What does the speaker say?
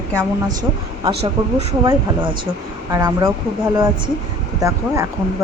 কেমন আছো? আশা করব সবাই ভালো আছো, আর আমরাও খুব ভালো আছি। তো দেখো এখন।